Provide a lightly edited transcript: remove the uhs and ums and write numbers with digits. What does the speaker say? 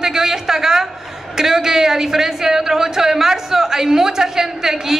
Que hoy está acá, creo que a diferencia de otros 8 de marzo, hay mucha gente aquí.